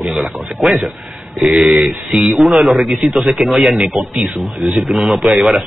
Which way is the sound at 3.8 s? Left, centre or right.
Centre.